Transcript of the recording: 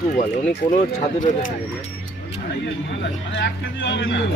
বলে উনি কোনো ছাতু রেখে ফেলেন না।